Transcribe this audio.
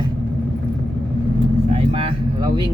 ใส่มาเราวิ่ง